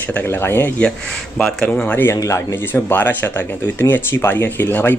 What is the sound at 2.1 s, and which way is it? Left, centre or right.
Speech, left.